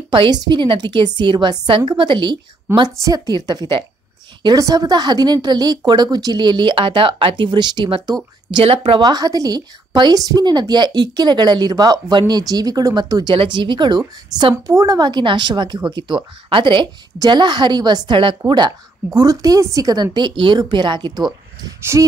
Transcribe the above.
ಪಯಸ್ವಿನಿ ನದಿಗೆ ಸೇರುವ ಸಂಗಮದಲ್ಲಿ ಮತ್ಸ್ಯ ತೀರ್ಥವಿದೆ. 2018ರಲ್ಲಿ ಕೊಡಗು ಜಿಲ್ಲೆಯಲ್ಲಿ ಆದ ಅತಿವೃಷ್ಟಿ ಮತ್ತು ಜಲಪ್ರವಾಹದಲ್ಲಿ ಪಯಸ್ವಿನಿ ನದಿಯ ಇಕ್ಕೆಲಗಳಲ್ಲಿರುವ ವನ್ಯಜೀವಿಗಳು ಮತ್ತು ಜಲಜೀವಿಗಳು ಸಂಪೂರ್ಣವಾಗಿ ನಾಶವಾಗಿ ಹೋಗಿತ್ತು. ಆದರೆ ಜಲ ಹರಿಯುವ ಸ್ಥಳ ಕೂಡ ಗುರುತೇ ಸಿಗದಂತೆ ಏರುಪೇರಾಗಿತ್ತು. ಶ್ರೀ